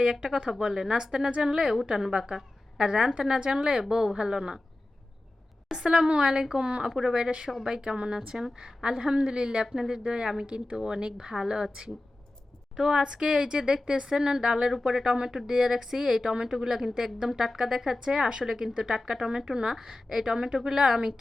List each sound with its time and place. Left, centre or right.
0.0 s a woman's voice: right
5.7 s a woman's voice: centre
13.0 s a woman's voice: right
19.7 s speech: centre